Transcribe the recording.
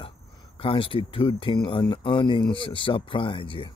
constituting an earnings surprise.